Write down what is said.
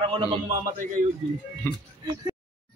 Parang una pa mamamatay kayo, Eugene.